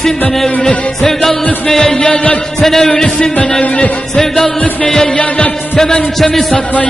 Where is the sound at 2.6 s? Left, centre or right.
Centre.